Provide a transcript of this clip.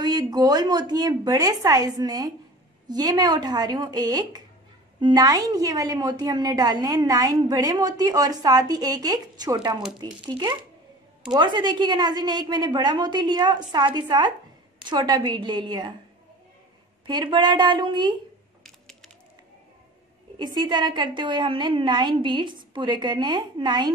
तो ये गोल मोती हैं बड़े साइज में, ये मैं उठा रही हूँ एक। 9 ये वाले मोती हमने डालने हैं, 9 बड़े मोती और साथ ही एक एक छोटा मोती, ठीक है। गौर से देखिएगा नाज़रीन, एक मैंने बड़ा मोती लिया, साथ ही साथ छोटा बीड ले लिया, फिर बड़ा डालूंगी। इसी तरह करते हुए हमने 9 बीड्स पूरे करने हैं, 9।